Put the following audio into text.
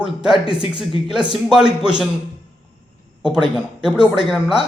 Rule 36க்கு கீழே symbolic position ஒப்படைக்கணும். எப்படி ஒப்படைக்கணும்னா,